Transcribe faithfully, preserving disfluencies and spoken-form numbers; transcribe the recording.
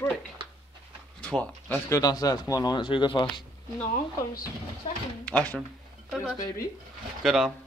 Brick. Twat. Let's go downstairs. Come on, Lawrence, you go first. No, I'm going second. Ashton. Yes, Go first. baby. Go down.